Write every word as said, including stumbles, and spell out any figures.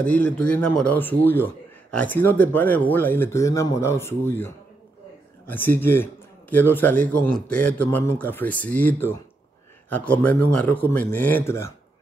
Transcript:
Dile, estoy enamorado suyo. Así no te pares bola, dile, estoy enamorado suyo. Así que quiero salir con usted, tomarme un cafecito, a comerme un arroz con menestra.